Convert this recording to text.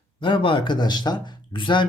Merhaba arkadaşlar. Güzel.